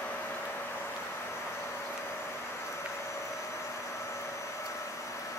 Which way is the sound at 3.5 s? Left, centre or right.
Left.